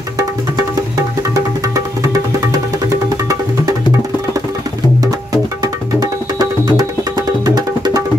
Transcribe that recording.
(no speech)